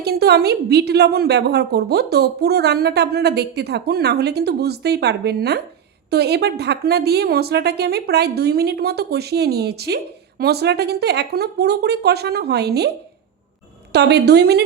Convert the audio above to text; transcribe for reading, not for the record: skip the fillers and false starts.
কিন্তু আমি বিট লবণ ব্যবহার করব। তো পুরো রান্নাটা আপনারা দেখতে থাকুন, না হলে কিন্তু বুঝতেই পারবেন না। তো এবার ঢাকনা দিয়ে মশলাটাকে আমি প্রায় 2 মিনিট মতো কষিয়ে নিয়েছি। মশলাটা কিন্তু এখনও পুরোপুরি কষানো হয়নি, তবে 2 মিনিট।